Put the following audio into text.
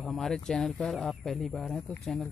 हमारे चैनल पर आप पहली बार हैं तो चैनल।